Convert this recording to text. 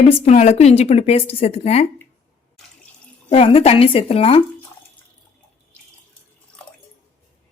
Table spoon அளவுக்கு இஞ்சி பூண்டு பேஸ்ட்டு சேர்த்துக்கிறேன். இப்போ வந்து தண்ணி சேர்த்துடலாம்.